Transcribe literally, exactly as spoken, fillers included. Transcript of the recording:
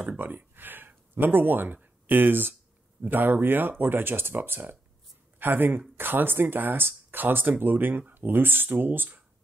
Everybody. Number one is diarrhea or digestive upset. Having constant gas, constant bloating, loose stools.